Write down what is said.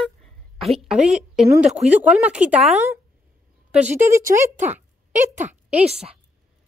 A ver, en un descuido, ¿cuál me has quitado? Pero si te he dicho esta, esta, esa.